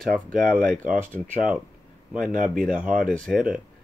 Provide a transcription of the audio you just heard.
Tough guy like Austin Trout might not be the hardest hitter.